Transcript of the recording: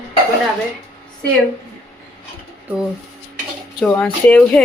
બનાવે સેવ. તો જો આ સેવ છે.